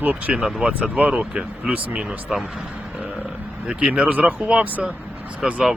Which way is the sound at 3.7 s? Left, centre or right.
Centre.